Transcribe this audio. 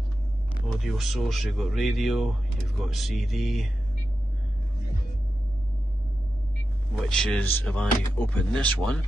Audio source, you've got radio, you've got CD, which is, if I open this one,